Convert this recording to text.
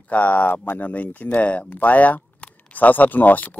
Maneno ingine mbaya. Sasa tunawashukuru.